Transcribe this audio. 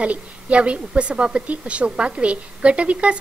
झाली. यावेळी उपसभापती अशोक बागवे, गटविकास.